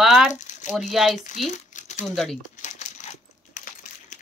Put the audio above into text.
और या इसकी चुंदड़ी।